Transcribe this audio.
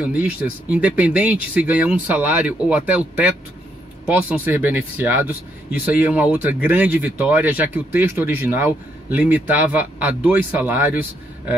Pensionistas, independente se ganha um salário ou até o teto, possam ser beneficiados. Isso aí é uma outra grande vitória, já que o texto original limitava a 2 salários.